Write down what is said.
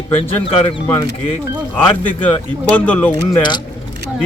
Pension కార్యక్రమానికి ఆర్థిక ఇబ్బందుల్లో ఉన్న.